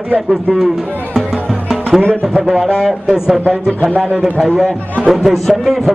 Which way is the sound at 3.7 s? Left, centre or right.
Left.